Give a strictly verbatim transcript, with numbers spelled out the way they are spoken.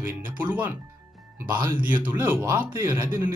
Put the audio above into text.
වෙන්න පුළුවන්. බාල්දිය තුල වාතය රැඳෙන.